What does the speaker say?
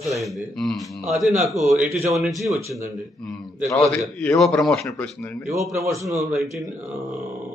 అయింది. అది నాకు 87 నుంచి వచ్చిందండి. తర్వాత ఏవో ప్రమోషన్ ఎప్పుడు వచ్చిందండి? ఏవో ప్రమోషన్ 19.